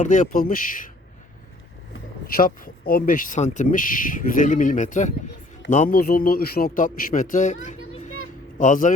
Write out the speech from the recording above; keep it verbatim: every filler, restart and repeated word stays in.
Yapılmış. Çap on beş santimmiş, yüz elli milimetre. Namlu uzunluğu üç nokta altmış metre. Azami.